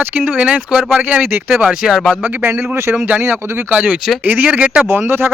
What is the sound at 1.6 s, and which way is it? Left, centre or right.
Speech, centre.